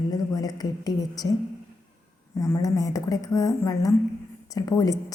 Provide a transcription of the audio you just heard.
നല്ലതുപോലെ കെട്ടി വെച്ച് നമ്മളെ മേത്ത് കൂടെയൊക്കെ വെള്ളം ചിലപ്പോൾ ഒലിച്ച്.